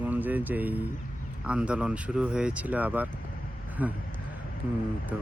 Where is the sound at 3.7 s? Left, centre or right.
Centre.